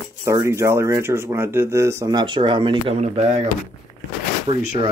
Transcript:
30 Jolly Ranchers when I did this. I'm not sure how many come in a bag. I'm pretty sure.